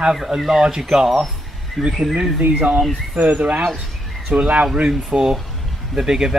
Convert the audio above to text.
Have a larger garth, we can move these arms further out to allow room for the bigger